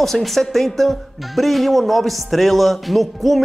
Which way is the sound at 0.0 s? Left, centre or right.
Centre.